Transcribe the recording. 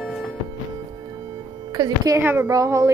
Because you can't have a Brawlhalla.